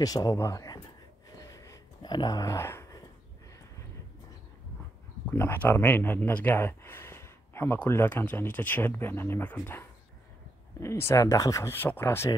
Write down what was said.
صعوبة يعني. أنا كنا محترمين هاد الناس كاع، الحومه كلها كانت يعني تتشهد بأنني ما كنت إنسان داخل في سوق راسي.